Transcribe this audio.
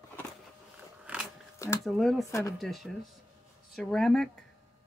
That's a little set of dishes. Ceramic.